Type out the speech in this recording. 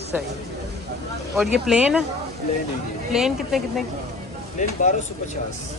सही। और ये प्लेन है? प्लेन है। प्लेन कितने कितने की? प्लेन 1250।